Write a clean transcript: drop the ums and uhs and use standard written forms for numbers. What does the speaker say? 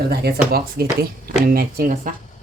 तर धाग्याचा बॉक्स घेते आणि मॅचिंग असा.